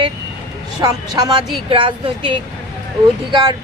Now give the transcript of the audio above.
সামাজিক রাজনৈতিক অধিকার।